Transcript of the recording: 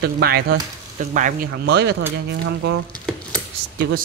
Trưng bày thôi, trưng bày cũng như hàng mới vậy thôi chứ không có, chưa có.